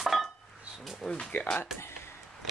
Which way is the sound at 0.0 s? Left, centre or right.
Centre.